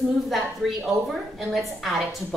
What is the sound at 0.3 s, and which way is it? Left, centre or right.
A woman's voice, centre.